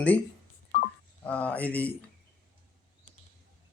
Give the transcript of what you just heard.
ఇది.